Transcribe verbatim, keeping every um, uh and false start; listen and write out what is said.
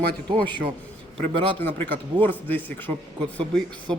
Того, що прибирати, наприклад, ворс десь, якщо соби,